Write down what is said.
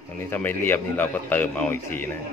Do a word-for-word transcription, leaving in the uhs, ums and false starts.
ตรงนี้ถ้าไม่เรียบนี่เราก็เติมเอาอีกทีนะ